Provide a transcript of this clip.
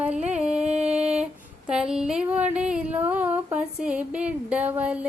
తల్లి ఒడిలో పసి బిడ్డవలే.